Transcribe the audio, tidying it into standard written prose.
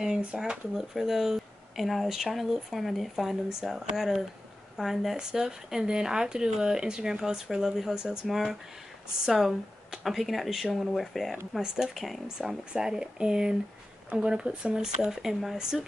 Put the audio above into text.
So I have to look for those, and I was trying to look for them, I didn't find them, so I gotta find that stuff. And then I have to do an Instagram post for Lovely Wholesale tomorrow, so I'm picking out the shoe I'm gonna wear for that. My stuff came, so I'm excited, and I'm gonna put some of the stuff in my suitcase.